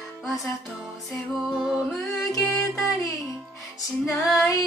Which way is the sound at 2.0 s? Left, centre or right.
Left.